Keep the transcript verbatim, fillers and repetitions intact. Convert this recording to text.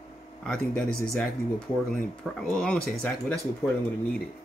I think that is exactly what Portland, well, I won't say exactly, but that's what Portland would have needed.